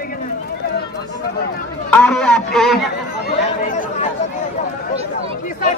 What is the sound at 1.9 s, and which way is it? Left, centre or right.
A man's voice, centre.